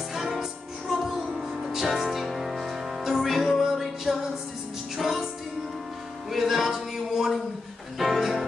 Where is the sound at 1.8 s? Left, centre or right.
Centre.